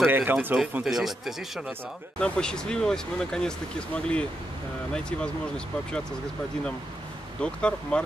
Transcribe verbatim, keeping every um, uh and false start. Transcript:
Ganz offen und ehrlich. Das ist, das ist schon ein Traum. Нам посчастливилось, мы наконец-таки смогли найти возможность пообщаться с господином доктор Мартином.